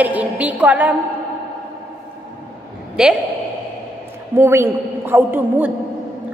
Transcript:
In B column. Then moving, how to move.